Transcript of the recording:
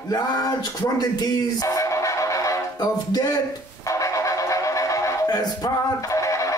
Large quantities of debt as part.